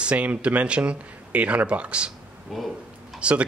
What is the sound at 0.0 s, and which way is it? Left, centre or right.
Speech, right.